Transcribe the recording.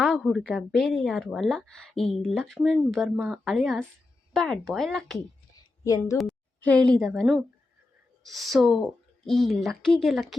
ಆ ಹುಡುಗ ಬೇರೆ ಯಾರೂ ಅಲ್ಲ, ಈ Lakshman Varma alias bad boy Lucky ಎಂದು ಹೇಳಿದವನು. ಸೊ ಈ ಲಕ್ಕಿಗೆ ಲಕ್ಕಿ.